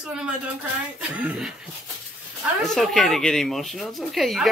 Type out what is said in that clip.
When am I done crying? It's okay to get emotional. It's okay. You